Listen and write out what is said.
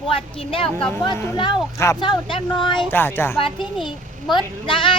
ปวดกินแล้วก็พอทุเลา ครับ เศร้าจักหน่อย จ้าจ้า บัดที่นี่เบิดได้